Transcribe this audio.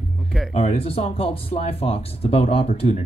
Okay. All right, it's a song called Sly Fox. It's about opportunity.